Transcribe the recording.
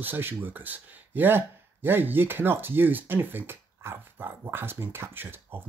Social workers. Yeah, you cannot use anything out of what has been captured of.